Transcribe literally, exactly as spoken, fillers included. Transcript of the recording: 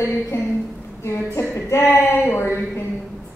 You can do a tip a day, or you can.